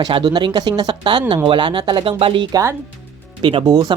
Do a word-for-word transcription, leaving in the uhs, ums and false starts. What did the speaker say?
Masyado na rin kasing nasaktan nang wala na talagang balikan. Pinabuhusan.